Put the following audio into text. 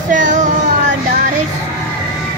So,